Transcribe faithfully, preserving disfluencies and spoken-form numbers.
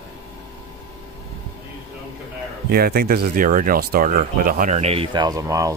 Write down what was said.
Yeah, I think this is the original starter with a hundred eighty thousand miles.